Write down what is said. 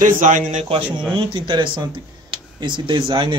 Design, né? Que eu acho muito interessante esse design.